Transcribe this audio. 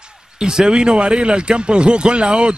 Y se vino Varela al campo de juego con la 8.